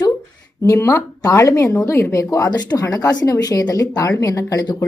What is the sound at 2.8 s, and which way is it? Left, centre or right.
A woman's voice, left.